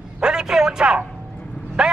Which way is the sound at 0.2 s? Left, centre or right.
Centre.